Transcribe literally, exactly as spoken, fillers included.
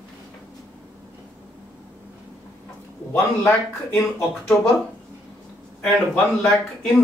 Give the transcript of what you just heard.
one lakh in October and one lakh in